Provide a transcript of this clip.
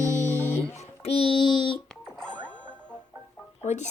삐. 어디?